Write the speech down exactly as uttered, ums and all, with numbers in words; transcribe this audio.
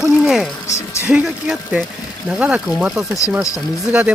こにね、注意書きがあって、長らくお待たせしました。水が出